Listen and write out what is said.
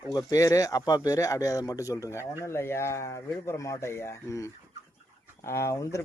உங்கள் பேர், அப்பா பேர், அப்படியே அதை மட்டும் சொல்கிறேங்க. ஒன்றும் இல்லை ஐயா, விழுப்புரம் மாவட்டம் ஐயா. ம். உந்திர.